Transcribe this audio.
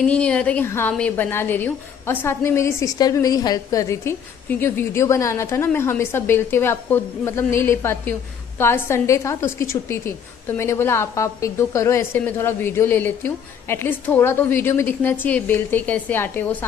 नहीं हो रहा था कि हाँ मैं ये बना ले रही हूँ। और साथ में मेरी सिस्टर भी मेरी हेल्प कर रही थी, क्योंकि वीडियो बनाना था ना, मैं हमेशा बेलते हुए आपको मतलब नहीं ले पाती हूँ। तो आज संडे था तो उसकी छुट्टी थी, तो मैंने बोला आप एक दो करो, ऐसे मैं थोड़ा वीडियो ले लेती हूँ, एटलीस्ट थोड़ा तो वीडियो में दिखना चाहिए बेलते कैसे आटे को।